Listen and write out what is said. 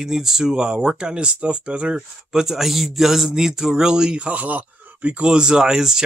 He needs to work on his stuff better, but he doesn't need to really, haha, because his